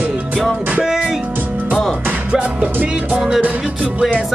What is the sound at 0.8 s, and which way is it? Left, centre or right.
Music, centre.